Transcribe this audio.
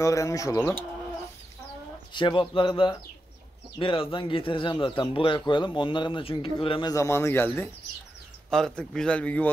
Öğrenmiş olalım. Şebapları da birazdan getireceğim zaten. Buraya koyalım. Onların da çünkü üreme zamanı geldi. Artık güzel bir yuva.